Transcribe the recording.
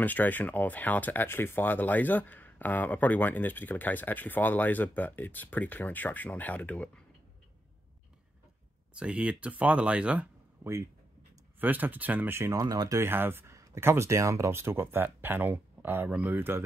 Demonstration of how to actually fire the laser. I probably won't in this particular case actually fire the laser, but it's pretty clear instruction on how to do it. So here, to fire the laser, we first have to turn the machine on. Now I do have the covers down, but I've still got that panel removed over.